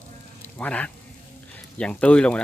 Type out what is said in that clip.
Quá đã. Vàng tươi luôn rồi đó.